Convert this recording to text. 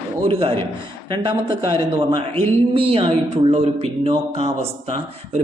ഒരു കാര്യം. രണ്ടാമത്തെ കാര്യം എന്ന് പറഞ്ഞാൽ ഇൽമിയായിട്ടുള്ള ഒരു പിന്നോക്കാവസ്ഥ, ഒരു